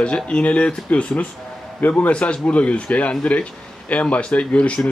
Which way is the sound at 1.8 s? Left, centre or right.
Left.